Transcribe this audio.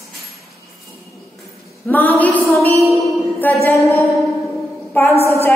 महावीर स्वामी का जन्म 504।